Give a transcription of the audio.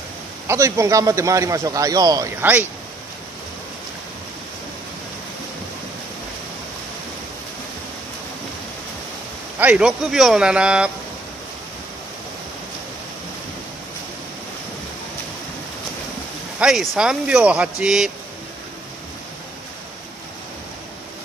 あと1本頑張って回りましょうか。よーい、はい。はい、6秒7。はい、3秒8。